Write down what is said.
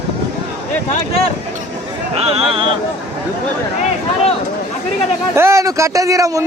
ఏ నువ్వు కట్టదీరా ముందు.